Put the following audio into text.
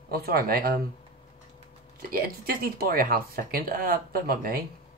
Oh, sorry, mate. Yeah, just need to borrow your house a second. Don't mind me.